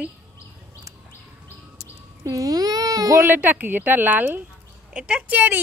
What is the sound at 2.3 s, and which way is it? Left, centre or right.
A child's voice, right.